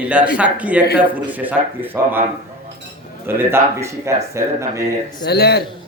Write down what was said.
মহিলার সাক্ষী একটা পুরুষের সাক্ষী সমান। তাহলে দাম বেশি কার, ছেলের না মেয়ের? ছেলের।